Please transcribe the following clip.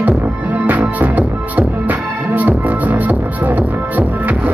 (no speech)